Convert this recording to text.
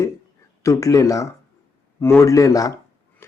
तुटलेला, मोडलेला.